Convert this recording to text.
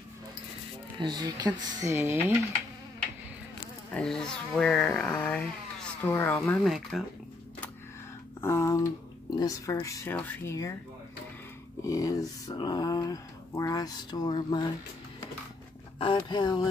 As you can see, this is where I store all my makeup. This first shelf here is where I store my eye palette.